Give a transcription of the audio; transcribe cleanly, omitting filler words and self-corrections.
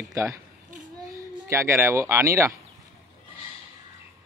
दिखता है। क्या कह रहा है वो, आ नहीं रहा?